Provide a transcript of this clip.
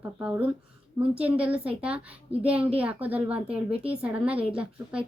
ಪಾಪ ಅವರು ಮುಂಚೆಯಿಂದಲೂ ಸಹಿತ ಇದೇ ಅಂಗಡಿ ಹಾಕೋದಲ್ವ ಅಂತ ಹೇಳ್ಬಿಟ್ಟು ಸಡನ್ನಾಗಿ 5 ಲಕ್ಷ ರೂಪಾಯಿ.